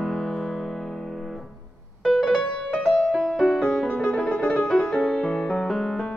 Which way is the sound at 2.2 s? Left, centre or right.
Centre.